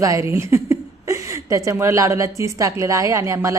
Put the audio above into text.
बाहेर येईल. त्याच्यामुळे लाडूला चीज टाकलेला आहे आणि मला.